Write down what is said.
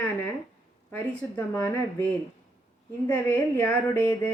பரிசுத்தமான வேல். இந்த வேல் யாருடையது?